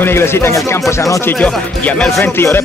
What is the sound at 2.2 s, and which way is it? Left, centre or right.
Speech, left.